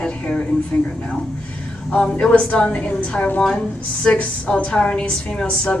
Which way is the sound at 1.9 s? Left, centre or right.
Centre.